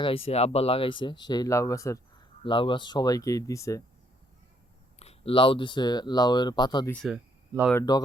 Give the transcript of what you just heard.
লাগাইছে, আব্বা লাগাইছে, সেই লাউ গাছ সবাইকেই দিছে, লাউ দিছে, লাউয়ের পাতা দিছে, লাউয়ের ডগা।